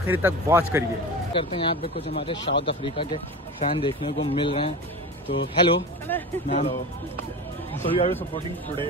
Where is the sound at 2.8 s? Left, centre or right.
Centre.